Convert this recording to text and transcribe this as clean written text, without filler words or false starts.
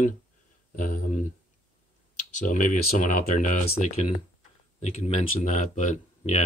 So maybe if someone out there knows, they can mention that. But yeah,